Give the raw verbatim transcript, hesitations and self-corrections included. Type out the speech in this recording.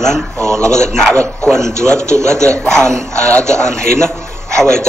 Oo labada dhinacba kuwan jawaabto hadda waxaan hadda aan hayna waxaa waaye.